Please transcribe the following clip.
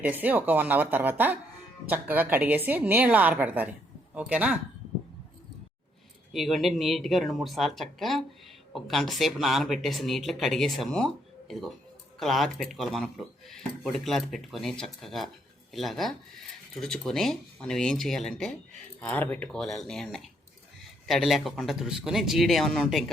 పెట్టేసి ఒక 1 అవర్ తర్వాత చక్కగా కడిగేసి నీళ్ళు ఆరబెడతారు. ఓకేనా? ఇదిగోండి, నీట్గా 2-3 సార్లు చక్కగా ఒక గంట సేపు నానబెట్టేసి నీట్గా కడిగేసాము. ఇదిగో క్లాత్ పెట్టుకోవాలి మనం ఇప్పుడు. పొడి క్లాత్ పెట్టుకొని చక్కగా ఇలాగా తుడుచుకొని మనం ఏం చేయాలంటే ఆరబెట్టుకోవాలి నీళ్ళని తడి లేకుండా తుడుచుకొని, జీడి ఏమన్నా ఉంటే ఇంకా.